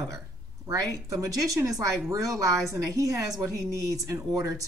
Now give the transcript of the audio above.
Right? The Magician is like realizing that he has what he needs in order